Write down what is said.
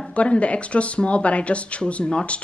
I've gotten the extra small, but I just chose not